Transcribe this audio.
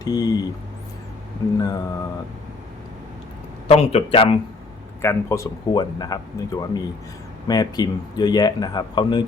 ที่ ต้องจดจำ กันพอสมควรนะครับ เนื่องจากว่ามีแม่พิมพ์เยอะแยะนะครับเขาเนื่อง